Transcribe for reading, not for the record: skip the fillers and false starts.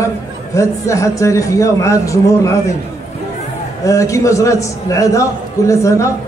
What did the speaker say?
في هذه الساحة التاريخية ومع هذا الجمهور العظيم. كما جرت العادة كل سنة.